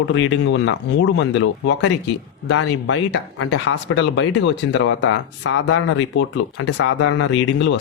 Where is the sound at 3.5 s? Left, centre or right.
Left.